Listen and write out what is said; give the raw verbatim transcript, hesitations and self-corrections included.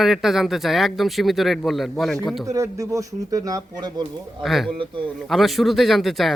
রেটটা জানতে চাই, একদম সীমিত রেট বললেন, বলেন কত? সীমিত রেট দিব, শুরুতে না পরে বলবো, আগে হ্যাঁ। বললে তো লোক- আমরা শুরুতে জানতে চাই।